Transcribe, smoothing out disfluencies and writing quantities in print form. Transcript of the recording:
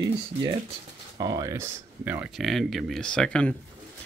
Yet. Oh yes, now I can. Give me a second.